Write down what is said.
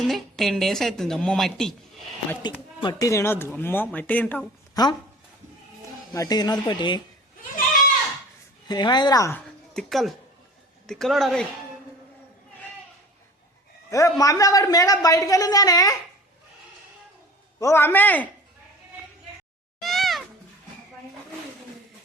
10 days అవుతుంది. అమ్మో, మట్టి మట్టి మట్టి తినొద్దు. అమ్మో, మట్టి తింటావు? హా? మట్టి తినొద్దు పట్టి. ఏమైందిరా? తిక్కలు తిక్కలోడా రే. ఏ మమ్మీ, ఒకటి మేక బయటికి వెళ్ళింది అనే. ఓ మమ్మీ.